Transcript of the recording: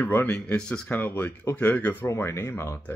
Running, it's just kind of like, okay, I can throw my name out there.